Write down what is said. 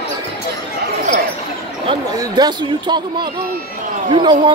That's what you talking about, though? You know who I'm